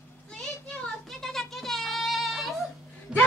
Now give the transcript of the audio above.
スイッチを押してただけです。じゃ。